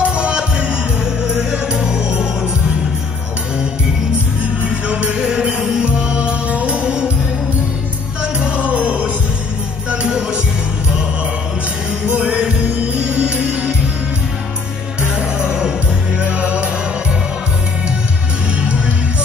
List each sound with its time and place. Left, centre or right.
0.0 s music: right
4.6 s music: right
6.5 s music: right
8.2 s music: right
12.1 s music: right
15.1 s music: right
16.2 s music: right